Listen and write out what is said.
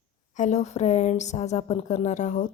Hello friends, आज आपण करणार आहोत.